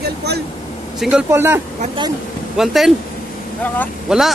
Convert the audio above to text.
Single pole. Single pole na. 110. 110? Meron ka? Wala.